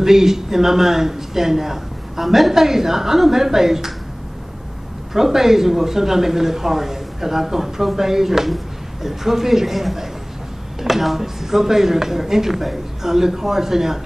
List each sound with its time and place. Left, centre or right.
0.0 s speech: centre
2.2 s a woman's voice: centre
2.5 s speech: centre
5.1 s speech: centre